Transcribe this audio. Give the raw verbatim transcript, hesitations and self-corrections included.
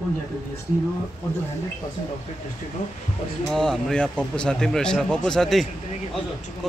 हाम्रो यहाँ पप्पु साथी पनि रहेछ। पप्पु साथी।